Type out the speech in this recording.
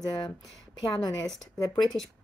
The pianist, the British.